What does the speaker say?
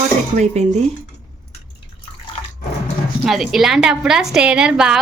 Water ఎక్కువైపోయింది. అది ఇలాంటప్పుడు ఆ స్టెయినర్ బాగా.